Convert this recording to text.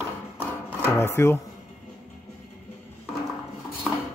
for my fuel.